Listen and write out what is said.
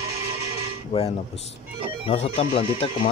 Bueno, pues no está tan blandita como